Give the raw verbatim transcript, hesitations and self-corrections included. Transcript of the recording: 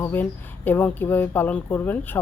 হবেন এবং কিভাবে পালন করবেন। সব।